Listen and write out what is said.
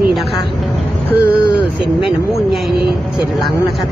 นี่นะคะ คือเส้นแม่น้ำมูลใหญ่เส้นหลังนะคะ